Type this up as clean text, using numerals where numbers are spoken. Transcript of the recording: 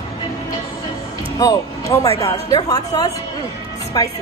Oh my gosh, their hot sauce, spicy.